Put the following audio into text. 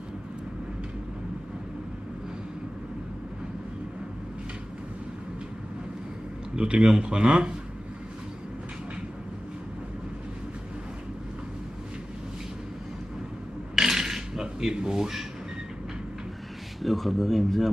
זאת גם מוכנה. לייבוש. זהו חברים, זה.